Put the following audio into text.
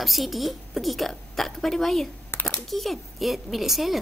Subsidi pergi tak kepada buyer? Tak pergi kan? Dia milik seller.